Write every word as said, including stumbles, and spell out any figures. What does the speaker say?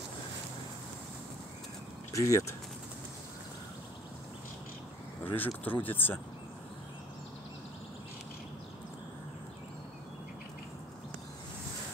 Привет. Рыжик трудится.